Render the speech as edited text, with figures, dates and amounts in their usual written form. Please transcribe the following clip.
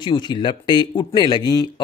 ऊंची ऊंची लपटें उठने लगीं।